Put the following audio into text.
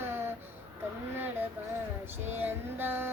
ಕನ್ನಡ ಭಾಷೆ ಅಂದ.